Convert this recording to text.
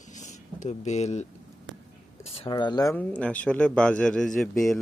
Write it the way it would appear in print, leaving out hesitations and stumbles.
তো বেল ছাড়ালাম। আসলে বাজারে যে বেল